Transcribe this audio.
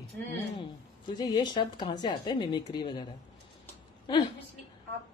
तुझे ये शब्द कहाँ से आते हैं, मिमिक्री वगैरह? Obviously, आप।